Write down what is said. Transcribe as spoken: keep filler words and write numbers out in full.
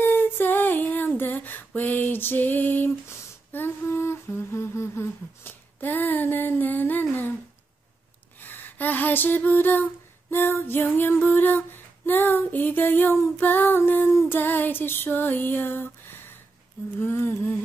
最亮的慰藉。嗯哼哼哼哼哼，哒啦啦啦啦，他还是不懂，No，永远不懂，No，一个拥抱能代替所有。嗯。